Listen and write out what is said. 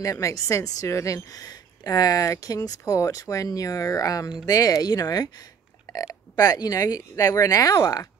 That makes sense to do it in Kingsport when you're there, you know. But, you know, they were an hour.